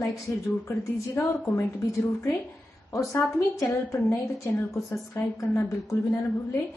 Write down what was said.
Like share जरूर कर दीजिएगा और कमेंट भी जरूर करें, और साथ में चैनल पर नए तो चैनल को सब्सक्राइब करना बिल्कुल भी ना भूलें।